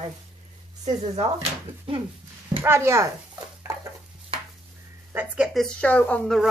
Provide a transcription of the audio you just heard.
Scissors off. Rightio. Let's get this show on the